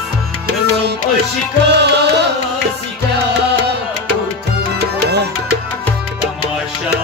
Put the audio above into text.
Pürüm aşıkas کیٛاہ کوٚرتھم۔ تماشا۔